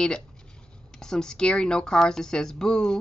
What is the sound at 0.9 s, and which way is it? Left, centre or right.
Speech, centre.